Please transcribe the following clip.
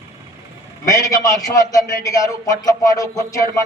మేడిగమ్మ హర్షవర్ధన్ రెడ్డి గారు, పొట్లపాడు, కురిచేడు.